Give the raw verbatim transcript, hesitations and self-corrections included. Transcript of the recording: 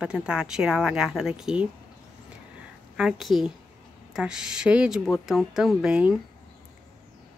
Pra tentar tirar a lagarta daqui. Aqui tá cheia de botão também.